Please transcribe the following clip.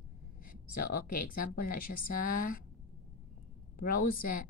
So, okay, example na siya sa frozen.